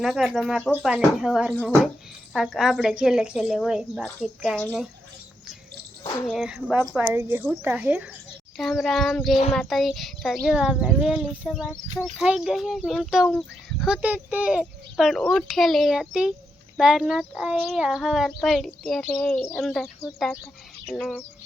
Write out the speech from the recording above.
નકર તો મારા પપ્પાને જ સવારમાં હોય, આપણે છેલ્લે છેલ્લે હોય, બાકી કાંઈ નહીં. બાપા જે હુતા હે. રામ રામ, જય માતાજી. તો જો હવે વહેલી સવાર થઈ ગઈ ને, એમ તો હું હોતી તે પણ ઉઠેલી હતી, બહાર નતા આવ્યા. સવાર પડી ત્યારે અંદર સૂતા હતા અને.